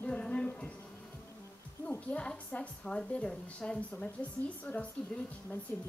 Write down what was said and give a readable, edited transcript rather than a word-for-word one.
Dørene lukkes. Nokia X6 har berøringsskjerm som er presis og rask i bruk, men synlig.